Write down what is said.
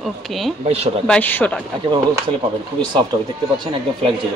ওকে, 2200 টাকা। 2200 টাকা। একেবারে হোলসেলে পাবেন, খুবই সফট হবে, দেখতে পাচ্ছেন একদম ফ্লেক্সিবল।